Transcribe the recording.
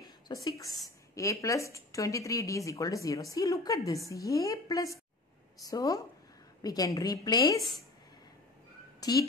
So 6a plus 23d is equal to 0. See, look at this. A plus. So we can replace t.